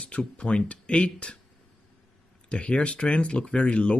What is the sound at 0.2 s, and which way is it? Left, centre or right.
Speech, left.